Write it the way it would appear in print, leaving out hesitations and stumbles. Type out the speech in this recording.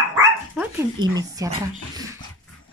Вот им имя Степа.